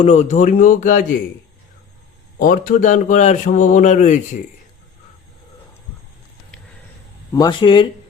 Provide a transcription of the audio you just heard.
কোনো ধর্মীয় কাজে অর্থ দান করার সম্ভাবনা রয়েছে। মাসের